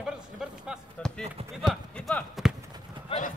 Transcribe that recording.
Бързо, бързо, пас. Идва, идва. Хайде.